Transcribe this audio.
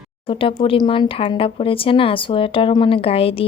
এতটা পরিমাণ ঠান্ডা পড়েছে না, সোয়েটারও মানে গায়ে দিয়ে।